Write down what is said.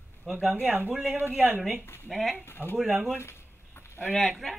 ඔය ගඟේ අඟුල් එහෙම ගියාලුනේ. නෑ. අඟුල් අඟුල්. ඔය නැත්නම්.